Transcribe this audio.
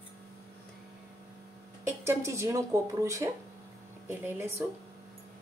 1 ચમચી ઝીણું કોપરું છે એ લઈ લેશું.